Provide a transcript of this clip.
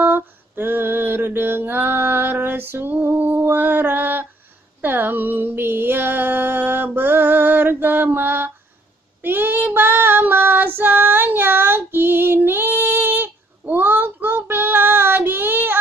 Terdengar suara tambia bergema. Tiba masanya kini, wukuflah di.